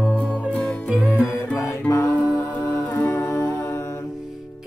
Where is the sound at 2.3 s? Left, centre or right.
Left.